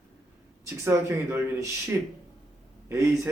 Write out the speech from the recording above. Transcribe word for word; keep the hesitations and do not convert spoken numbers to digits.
직사각형의 넓이는 십 에이.